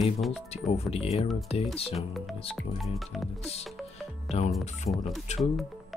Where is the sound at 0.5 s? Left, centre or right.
Left.